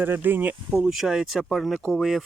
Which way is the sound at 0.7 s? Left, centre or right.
Centre.